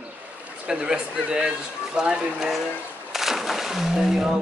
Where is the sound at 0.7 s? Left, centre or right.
Centre.